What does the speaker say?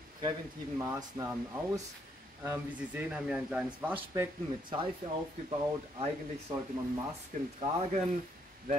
Präventiven Maßnahmen aus. Wie Sie sehen, haben wir ein kleines Waschbecken mit Seife aufgebaut. Eigentlich sollte man Masken tragen.